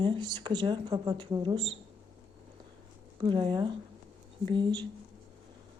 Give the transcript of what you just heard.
Sıkıca kapatıyoruz. Buraya 1.